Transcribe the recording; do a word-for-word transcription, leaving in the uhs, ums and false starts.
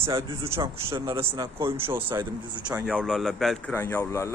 Mesela düz uçan kuşların arasına koymuş olsaydım, düz uçan yavrularla, bel kıran yavrularla.